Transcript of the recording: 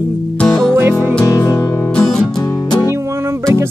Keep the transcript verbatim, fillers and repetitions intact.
Away from me. When you wanna break us.